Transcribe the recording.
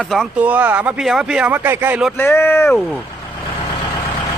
สองตัวเอามาพี่เอามาพี่เอามาใกล้ๆรถเร็ว